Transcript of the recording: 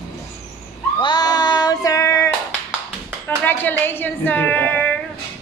Wow, sir! Congratulations, sir!